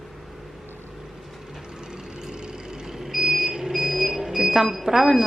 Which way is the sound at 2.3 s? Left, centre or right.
Right.